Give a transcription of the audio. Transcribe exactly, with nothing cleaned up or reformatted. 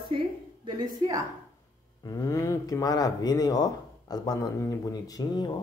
Se deliciar. Hum, que maravilha, hein? Ó, as bananinhas bonitinhas, ó.